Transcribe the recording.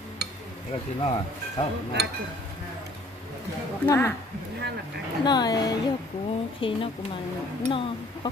Noj mas, noj yog kuv nqhis no kuv mam noj.